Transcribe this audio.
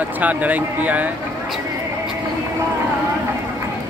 अच्छा ड्राइंग किया है।